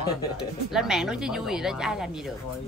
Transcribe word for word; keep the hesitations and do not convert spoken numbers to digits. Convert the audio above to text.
Lên mạng nói chứ vui gì đó chứ ai làm gì được.